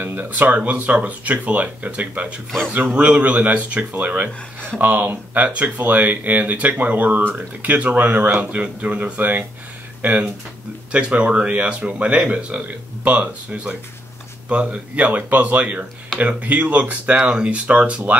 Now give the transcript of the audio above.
Sorry, it wasn't Starbucks, Chick-fil-A. Gotta take it back, Chick-fil-A. They're really, really nice at Chick-fil-A, right? At Chick-fil-A, and they take my order, and the kids are running around doing their thing, and takes my order, and he asks me what my name is. I was like, Buzz. And he's like, Buzz, yeah, like Buzz Lightyear. And he looks down, and he starts laughing.